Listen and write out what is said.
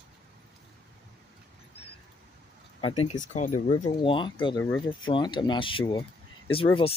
I think it's called the River Walk or the Riverfront. I'm not sure. It's River.